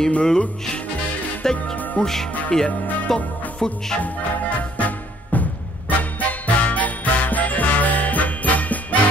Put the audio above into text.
Luč, teď už je to fuč.